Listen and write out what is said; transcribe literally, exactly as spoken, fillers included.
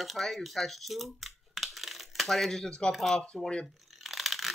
Require you attach two Flight Engines to card power to one of your.